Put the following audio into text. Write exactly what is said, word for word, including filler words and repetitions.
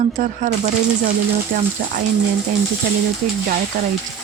नंतर हरभरे भिजवलेले होते आमच्या आईने आणि त्यांचे चाललेले होते डाळ करायची.